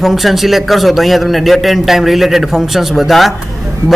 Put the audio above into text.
Function select કરશો તો અહીંયા તમને date and time related functions બધા.